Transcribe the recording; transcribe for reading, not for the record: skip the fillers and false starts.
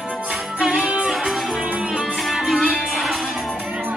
Good times, good times.